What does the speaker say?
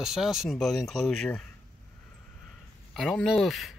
Assassin bug enclosure. I don't know if